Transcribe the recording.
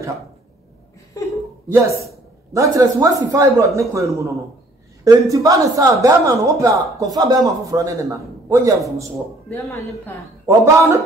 Yes, na kyerɛ sɛ woasi fibroid ne kwan no mu no. Enti ba ne saa bɛrima no, wopɛ a kɔfa bɛrima foforɔ ne ne na wonyɛ mfomsoɔ. Bɛrima ne paa. Ɔbaa no.